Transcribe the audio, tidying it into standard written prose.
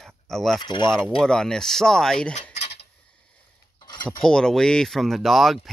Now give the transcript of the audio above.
I left a lot of wood on this side to pull it away from the dog